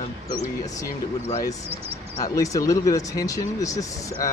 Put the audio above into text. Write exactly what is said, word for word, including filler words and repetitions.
But we assumed it would raise at least a little bit of tension. There's just uh,